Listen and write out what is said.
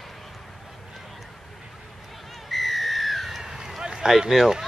8-0.